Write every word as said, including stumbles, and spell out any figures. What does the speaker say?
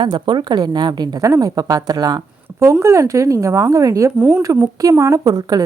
அந்த பொருட்கள் என்ன அப்படின்றத நம்ம இப்போ பார்த்துடலாம். பொங்கல் அன்று நீங்கள் வாங்க வேண்டிய மூன்று முக்கியமான பொருட்கள்.